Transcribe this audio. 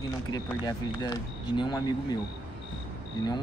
E não queria perder a vida de nenhum amigo meu, de nenhum.